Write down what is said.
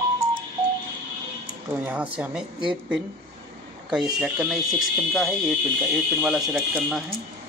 तो यहाँ से हमें 8 पिन का ये सिलेक्ट करना है, 6 पिन का है, 8 पिन का, 8 पिन वाला सिलेक्ट करना है।